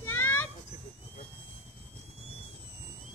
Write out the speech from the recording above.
Dad?